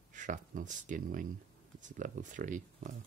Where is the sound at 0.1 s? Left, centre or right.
Right.